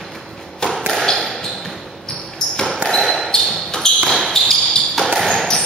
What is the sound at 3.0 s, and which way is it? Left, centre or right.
Basketball bounce, centre.